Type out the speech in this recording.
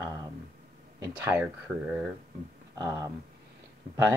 entire career. But